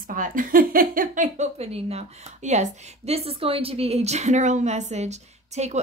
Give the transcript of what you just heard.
Spot in my opening now. Yes, this is going to be a general message. Take what